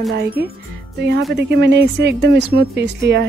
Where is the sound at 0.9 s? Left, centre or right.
Right.